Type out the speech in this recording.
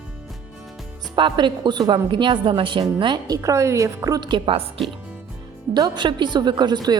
Z papryk usuwam gniazda nasienne i kroję je w krótkie paski. Do przepisu wykorzystuję